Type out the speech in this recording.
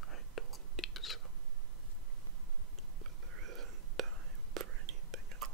I told you so. But there isn't time for anything else.